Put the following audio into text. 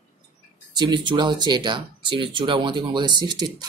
চিমনির চূড়া হচ্ছে এটা, চিমনির চূড়া উন্নতি কোণ বলছে 60।